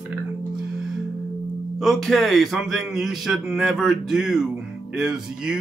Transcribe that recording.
Fair. Okay, something you should never do is